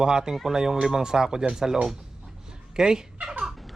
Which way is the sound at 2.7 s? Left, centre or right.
Centre.